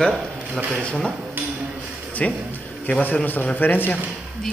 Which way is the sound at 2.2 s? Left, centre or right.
Left.